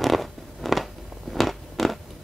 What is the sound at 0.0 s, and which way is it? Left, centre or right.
Zipper, centre.